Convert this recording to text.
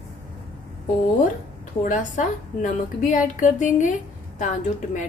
और थोड़ा सा नमक भी ऐड कर देंगे तां जो टमाटो।